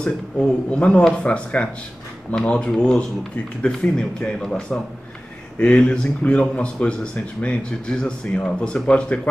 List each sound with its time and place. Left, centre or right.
0.0 s speech: centre